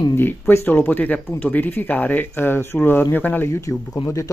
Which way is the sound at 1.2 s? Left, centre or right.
Left.